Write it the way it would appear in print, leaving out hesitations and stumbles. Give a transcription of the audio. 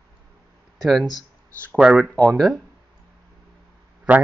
Turns square root on the right.